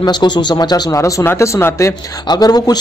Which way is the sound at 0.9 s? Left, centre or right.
Left.